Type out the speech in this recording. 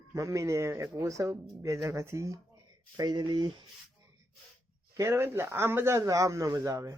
મમ્મીને એક હું સૌ બે જણાથી ફાઇનલી ફેરવે એટલે આમ મજા આવે, આમ ન મજા આવે.